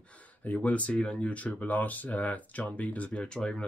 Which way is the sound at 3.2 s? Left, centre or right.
Centre.